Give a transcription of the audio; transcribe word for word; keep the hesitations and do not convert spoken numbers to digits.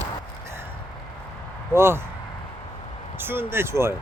와, 추운데 좋아요.